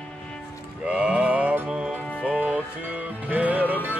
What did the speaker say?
Come for to care.